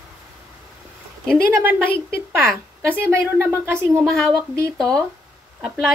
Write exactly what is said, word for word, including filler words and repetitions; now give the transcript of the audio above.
Hindi naman mahigpit pa. Kasi mayroon naman kasing humahawak dito. Apply.